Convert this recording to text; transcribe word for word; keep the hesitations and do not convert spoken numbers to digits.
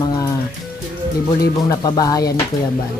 Mga libo-libong napabahayan ni Kuya Bal.